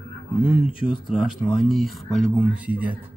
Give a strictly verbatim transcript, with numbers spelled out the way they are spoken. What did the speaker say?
Ну, ничего страшного, они их по-любому съедят.